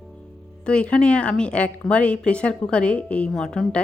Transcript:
তো এখানে আমি একবারেই প্রেসার কুকারে এই মটনটা